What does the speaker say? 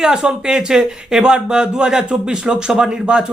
আসন পেয়েছে এবার 2024 লোকসভা নির্বাচন।